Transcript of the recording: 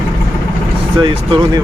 З цієї сторони.